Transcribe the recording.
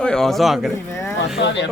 ยออซอกกัน ออซอแบบ